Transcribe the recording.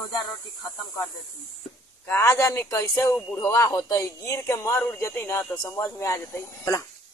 रोजा रोटी खत्म कर देती। का जाने कैसे वो बुढ़वा होते, गिर के मर उड़ जती ना तो समझ में आ जती। चला।